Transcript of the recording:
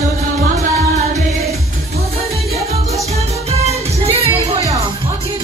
Gyere, Ibolya!